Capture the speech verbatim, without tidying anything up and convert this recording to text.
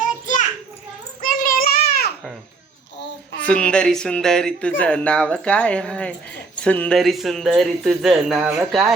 हा. सुंदरी सुंदरी तुझं नाव काय आहे? सुंदरी सुंदरी तुझं नाव काय?